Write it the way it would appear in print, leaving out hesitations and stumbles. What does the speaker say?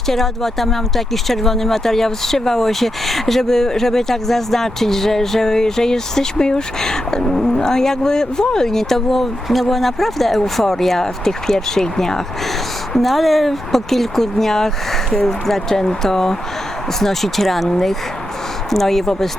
Prześcieradła, tam mam tu jakiś czerwony materiał, zszywało się, żeby tak zaznaczyć, że jesteśmy już no, jakby wolni. To była naprawdę euforia w tych pierwszych dniach. No ale po kilku dniach zaczęto znosić rannych. No i wobec